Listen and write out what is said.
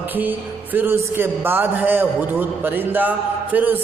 पक्षी, फिर उसके बाद है हुदहुद परिंदा, फिर।